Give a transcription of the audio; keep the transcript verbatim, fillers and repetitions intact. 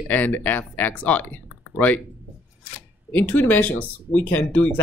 And F X I, right? In two dimensions, we can do exactly.